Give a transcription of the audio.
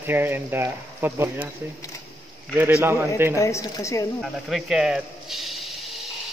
Here in the football. Yeah, see? Very long antenna. Kasi ano? And the cricket.